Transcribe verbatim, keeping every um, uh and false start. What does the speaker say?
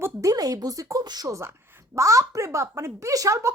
দিলেই বুঝি খুব সোজা। বাপ রে বাপ, মানে বিশাল।